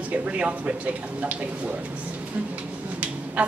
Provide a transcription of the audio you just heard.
Get really arthritic and nothing works.